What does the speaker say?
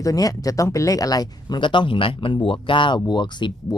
ตัวเนี้ยจะต้องเป็นเลขอะไร มันก็ต้องเห็นไหมมันบวก 9 บวก 10 บวก